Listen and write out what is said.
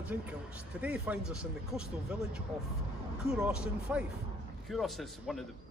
And Kilts. Today finds us in the coastal village of Culross in Fife. Culross is one of the